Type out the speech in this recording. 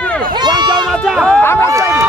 ዋንጫውን።